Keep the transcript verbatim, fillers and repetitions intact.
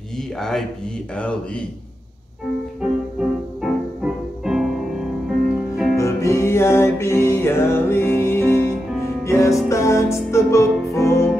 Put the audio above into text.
B I B L E. The B I B L E. Yes, that's the book for